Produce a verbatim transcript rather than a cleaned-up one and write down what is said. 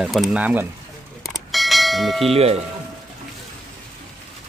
คนน้ำก่อน มันมีขี้เลื่อย